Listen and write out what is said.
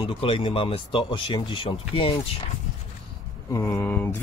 Kolejny mamy 185.